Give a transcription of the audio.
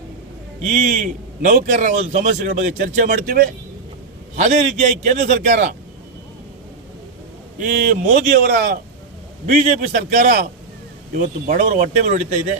ಈ ನೌಕರರ ಒಂದು ಸಮಸ್ಯೆಗಳ ಬಗ್ಗೆ ಚರ್ಚೆ ಮಾಡ್ತೀವಿ. ಅದೇ ರೀತಿಯಾಗಿ ಕೇಂದ್ರ ಸರ್ಕಾರ, ಈ ಮೋದಿಯವರ ಬಿಜೆಪಿ ಸರ್ಕಾರ ಇವತ್ತು ಬಡವರ ಹೊಟ್ಟೆ ಮೇಲೆ ಹೊಡಿತಾ ಇದೆ.